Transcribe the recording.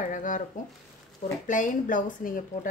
அழகாக இருக்கும். ஒரு ப்ளைன் ப்ளவுஸ் நீங்கள் போட்டால்.